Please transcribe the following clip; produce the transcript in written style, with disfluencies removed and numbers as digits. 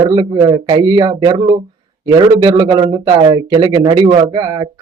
ಕೈಯ ಬೆರಳು, ಎರಡು ಬೆರಳುಗಳನ್ನು ಕೆಳಗೆ ನಡೆಯುವಾಗ.